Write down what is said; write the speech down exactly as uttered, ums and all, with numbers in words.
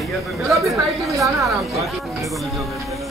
चलो अभी साइड से मिलाना आराम से।